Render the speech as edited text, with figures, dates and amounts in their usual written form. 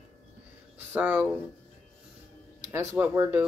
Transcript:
So that's what we're doing.